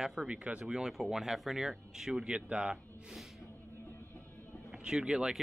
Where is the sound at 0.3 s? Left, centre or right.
Centre.